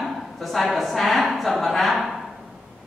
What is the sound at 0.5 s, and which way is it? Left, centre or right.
Speech, centre.